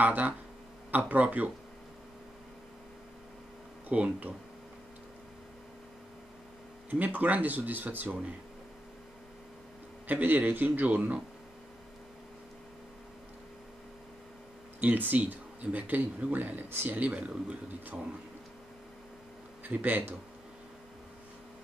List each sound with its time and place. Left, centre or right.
0.0 s speech: right
3.9 s a man's voice: right
6.9 s speech: right
10.0 s speech: right
14.8 s speech: right
17.1 s a man's voice: right
19.6 s speech: right